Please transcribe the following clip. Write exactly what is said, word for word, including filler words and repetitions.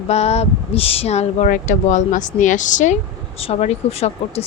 বা বিশাল বড় একটা বোয়াল মাছ নিয়ে আসছে। সবারই খুব শখ করতেছে।